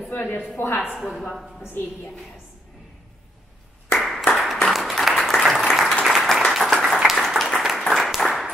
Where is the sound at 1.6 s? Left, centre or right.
Left.